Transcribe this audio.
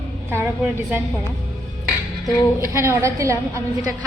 তার উপরে ডিজাইন করা। তো এখানে অর্ডার দিলাম, আমি যেটা।